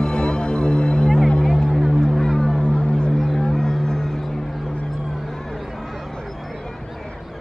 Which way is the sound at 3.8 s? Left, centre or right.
Centre.